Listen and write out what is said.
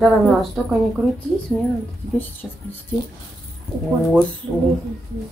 Давай, малыш, только не крутись, мне надо тебе сейчас плести косу.